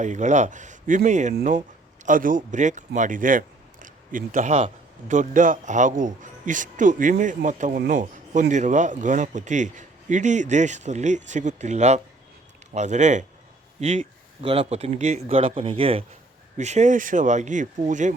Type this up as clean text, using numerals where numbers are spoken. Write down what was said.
ರೂಪಾಯಿಗಳ ವಿಮೆಯನ್ನು ಅದು ಬ್ರೇಕ್ ಮಾಡಿದೆ. ಇಂತಹ ದೊಡ್ಡ ಹಾಗೂ ಇಷ್ಟು ವಿಮೆ ಮೊತ್ತವನ್ನು ಹೊಂದಿರುವ ಗಣಪತಿ ಇಡೀ ದೇಶದಲ್ಲಿ ಸಿಗುತ್ತಿಲ್ಲ. ಆದರೆ ಈ ಗಣಪನಿಗೆ ವಿಶೇಷವಾಗಿ ಪೂಜೆ.